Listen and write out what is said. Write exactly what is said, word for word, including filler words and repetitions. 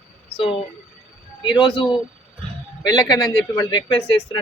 So ఈరోజు వెళ్ళకండి అని చెప్పి వాళ్ళు రిక్వెస్ట్ చేస్తున్నారు.